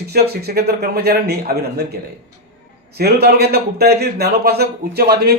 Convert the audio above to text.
शिक्षक, शिक्षकेतर कर्मचाऱ्यांनी अभिनंदन केलंय. सेलू तालुक्यातल्या कुपटा येथील ज्ञानोपासक उच्च माध्यमिक.